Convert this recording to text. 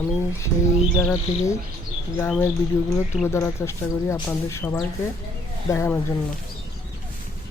আমি সেই জায়গা থেকেই গ্রামের ভিডিওগুলো তুলে ধরার চেষ্টা করি আপনাদের সবাইকে দেখানোর জন্য।